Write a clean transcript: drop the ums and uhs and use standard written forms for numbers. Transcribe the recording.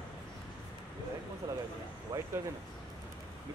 Light कौन सा लगा है? वाइट कर देना।